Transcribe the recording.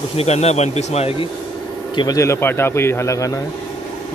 कुछ नहीं करना है, वन पीस में आएगी, केवल जो येलो पार्ट है आपको यहाँ लगाना है।